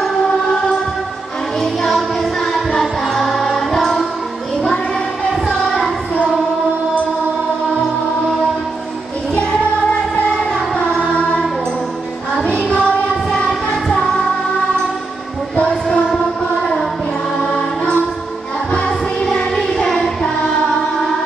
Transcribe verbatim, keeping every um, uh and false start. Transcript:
Al niño que es maltratado, igual en desolación. Y quiero darte la mano, amigo, y así alcanzar, juntos como colombianos, la paz y la libertad.